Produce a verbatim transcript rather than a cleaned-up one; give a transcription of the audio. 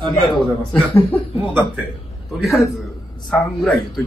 ありがとうございます。もうだって、とりあえずさんぐらい言っといて。